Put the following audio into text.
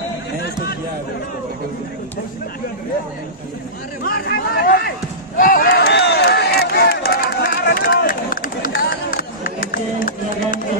मैं इसको किया है।